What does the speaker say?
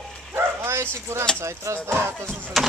Ai siguranță, ai tras de aia, a căzut jos.